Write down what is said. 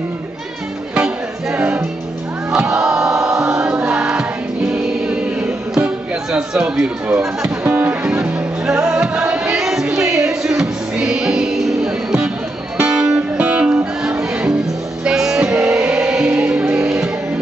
All I need. You guys sound so beautiful. Love is clear to see. Stay.